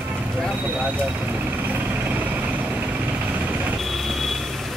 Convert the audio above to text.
బాగా చేస్తుంది.